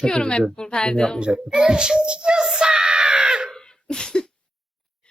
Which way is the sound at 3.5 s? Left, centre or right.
Left.